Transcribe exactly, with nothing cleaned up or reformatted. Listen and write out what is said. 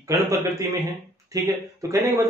कण प्रकृति में है, ठीक है। तो कहने का मतलब।